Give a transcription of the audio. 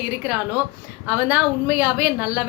இருக்கிறானோ அவன் தான் உண்மையாவே நல்லவன்.